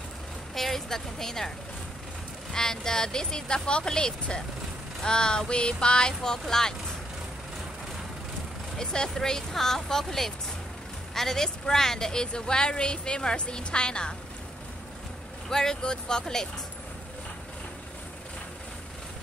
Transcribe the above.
Here is the container. And this is the forklift we buy for client. It's a 3-ton forklift. And this brand is very famous in China. Very good forklift.